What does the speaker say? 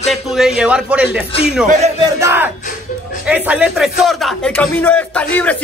Tú de llevar por el destino. Pero es verdad, esa letra es sorda, el camino está libre.